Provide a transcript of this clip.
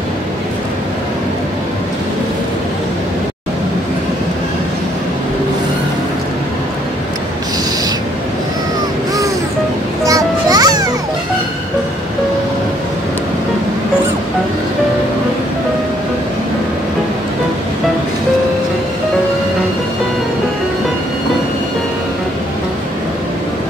So good.